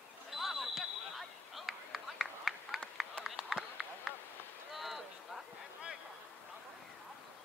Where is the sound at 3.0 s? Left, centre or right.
Centre.